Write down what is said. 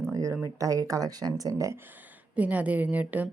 ഈ ഒരു മിഠായി കളക്ഷൻസിന്റെ. പിന്നെ അത് കഴിഞ്ഞിട്ട്.